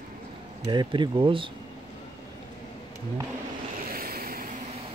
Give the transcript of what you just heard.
E aí é perigoso, né?